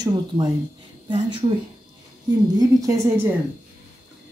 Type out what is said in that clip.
Unutmayın. Ben şu hindiyi bir keseceğim.